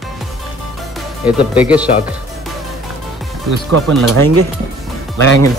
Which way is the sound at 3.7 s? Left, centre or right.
Right.